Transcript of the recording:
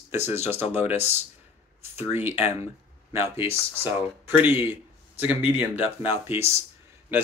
This is just a Lotus 3M mouthpiece, so pretty, it's like a medium depth mouthpiece. And as